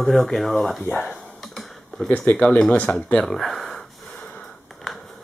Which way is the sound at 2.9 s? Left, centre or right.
Left.